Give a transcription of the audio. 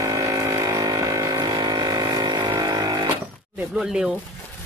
แบบรวดเร็ว